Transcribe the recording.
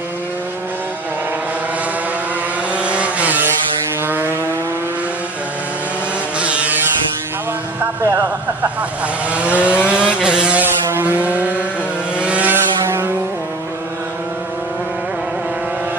Awas kabel.